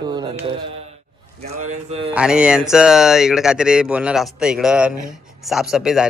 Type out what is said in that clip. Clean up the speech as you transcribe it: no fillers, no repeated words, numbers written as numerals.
नंतर. आणि यांचं इकडं काहीतरी बोलणार असतं इकडं आणि साफसफाई झाली.